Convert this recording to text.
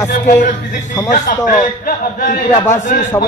আজকে সমস্ত ত্রিপুরাবাসী।